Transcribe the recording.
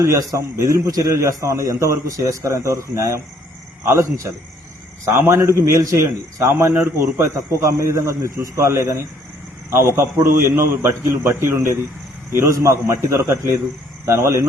చేస్తాం, బెదిరింపు చర్యలు చేస్తాం అనేది ఎంతవరకు శ్రేయస్కరం, ఎంతవరకు న్యాయం ఆలోచించాలి. సామాన్యుడికి మేలు చేయండి, సామాన్యుడికి ₹1 తక్కువగా అమ్మే విధంగా మీరు చూసుకోవాలే కానీ ఒకప్పుడు ఎన్నో బట్టీలు ఉండేది, ఈరోజు మాకు మట్టి దొరకట్లేదు, దానివల్ల ఎన్నో.